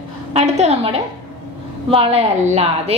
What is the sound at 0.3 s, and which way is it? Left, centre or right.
A woman's voice, right.